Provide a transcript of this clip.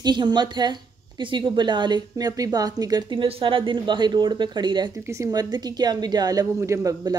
की हिम्मत है किसी को बुला ले, मैं अपनी बात नहीं करती, मैं सारा दिन बाहर रोड पे खड़ी रहती हूँ, किसी मर्द की क्या मजाल है वो मुझे बुला।